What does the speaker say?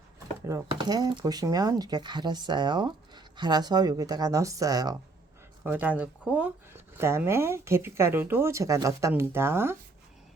이렇게 보시면 이렇게 갈았어요. 갈아서 여기다가 넣었어요. 여기다 넣고 그 다음에 계피가루도 제가 넣었답니다.